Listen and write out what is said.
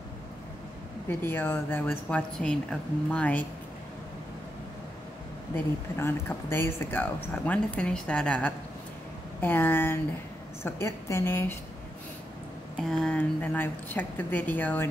Video that I was watching of Mike that he put on a couple days ago. So I wanted to finish that up. And so it finished, and then I checked the video, and